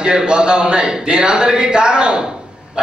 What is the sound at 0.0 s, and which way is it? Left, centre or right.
Speech, right.